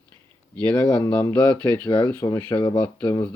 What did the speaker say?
Genel anlamda tekrar sonuçlara baktığımızda.